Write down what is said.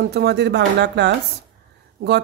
তোমাদের বাংলা ক্লাস। গত